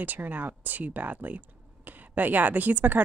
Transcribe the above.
Turn out too badly. But yeah, the Chutzpah card